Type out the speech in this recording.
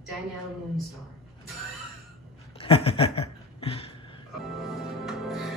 Danielle Moonstar.